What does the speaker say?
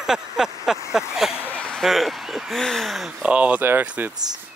Oh, wat erg dit.